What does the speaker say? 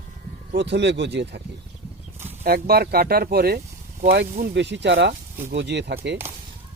প্রথমে গজিয়ে থাকে। একবার কাটার পরে কয়েক গুণ বেশি চারা গজিয়ে থাকে।